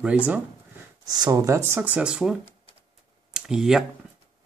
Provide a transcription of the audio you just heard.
Eraser. So that's successful. Yeah.